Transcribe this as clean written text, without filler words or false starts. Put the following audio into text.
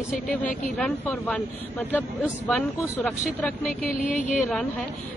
Initiative है कि run for one, मतलब उस वन को सुरक्षित रखने के लिए ये रन है।